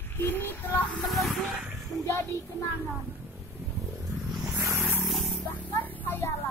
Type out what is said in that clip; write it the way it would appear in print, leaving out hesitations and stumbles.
Kini telah melebur menjadi kenangan. Bahkan khayalan.